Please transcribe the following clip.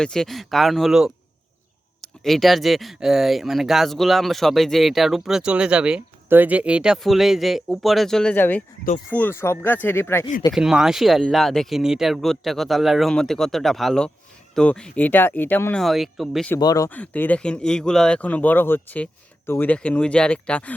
হয়েছে। কারণ হলো এইটার যে মানে গাছগুলো সবাই যে এটার উপরে চলে যাবে, তো এই যে এইটা ফুলে যে উপরে চলে যাবে, তো ফুল সব গাছেরই প্রায় দেখেন মাশাআল্লাহ, দেখেন এটার গ্রোথটা কত আল্লাহর রহমতে কতটা ভালো। তো এটা এটা মনে হয় একটু বেশি বড়। তো এই দেখেন এইগুলো এখনও বড় হচ্ছে। তো ওই দেখেন ওই যে আরেকটা।